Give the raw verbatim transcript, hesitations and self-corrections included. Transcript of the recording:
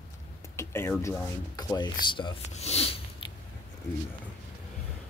Air drying clay stuff. And, uh,